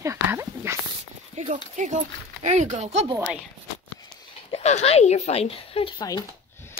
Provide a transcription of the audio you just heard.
Yeah, I have it? Yes. Here you go. Here you go. There you go. Good boy. Hi, you're fine. You're fine.